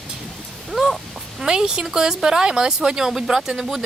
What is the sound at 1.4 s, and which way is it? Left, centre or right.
Speech, centre.